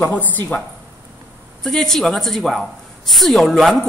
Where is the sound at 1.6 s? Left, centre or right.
Centre.